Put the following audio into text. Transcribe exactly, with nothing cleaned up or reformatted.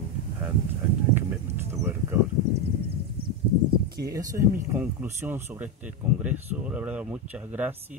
And, and, and commitment to the Word of God. Que esa es mi conclusión sobre este congreso. La verdad, muchas gracias.